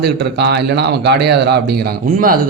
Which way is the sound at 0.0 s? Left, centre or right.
Right.